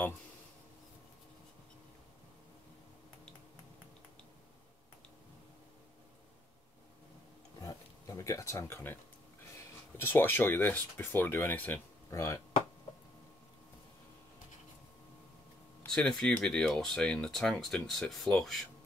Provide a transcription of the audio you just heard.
Right, let me get a tank on it. I just want to show you this before I do anything. Right. Seen a few videos saying the tanks didn't sit flush.